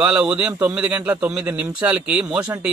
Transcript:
ఇవాళ ఉదయం 9:09 మోషన్.